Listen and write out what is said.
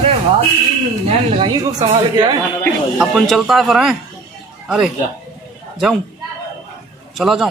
अरे वाह, तीन लाइन लगाई खूब संभाल के है। अपन चलता है फिर हैं। अरे जाऊं, चला जाऊं।